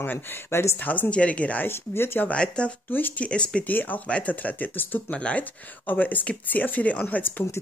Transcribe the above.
Weil das tausendjährige Reich wird ja weiter durch die SPD auch weiter tradiert. Das tut mir leid, aber es gibt sehr viele Anhaltspunkte.